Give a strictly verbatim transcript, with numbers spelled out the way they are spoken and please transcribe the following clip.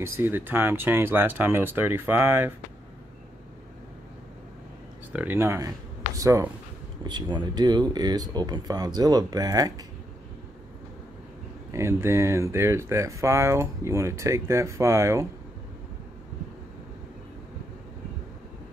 You see the time change. Last time it was thirty-five. It's thirty-nine. So what you want to do is open FileZilla back, and then there's that file. You want to take that file.